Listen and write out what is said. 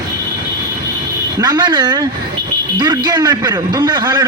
Naman Durga ಮಲ್ಪೆರು ದುಂಬ.